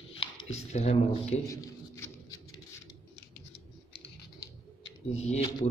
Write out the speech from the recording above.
इस तरह मोड़ के ये पूरा।